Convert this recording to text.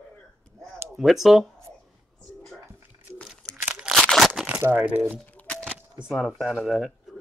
Witzel? Sorry, dude. Just not a fan of that.